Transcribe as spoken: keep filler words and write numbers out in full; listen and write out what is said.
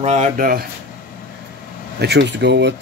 Rod uh, I chose to go with.